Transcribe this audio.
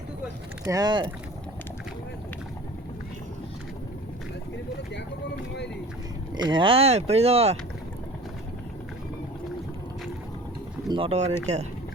হ্যাঁ হ্যাঁ, পেয়ে যাওয়া 9টা রেখে।